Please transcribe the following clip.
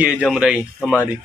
ये जम रही हमारी।